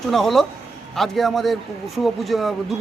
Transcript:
সূচনা হলো। আজকে আমাদের শুভ পুজো।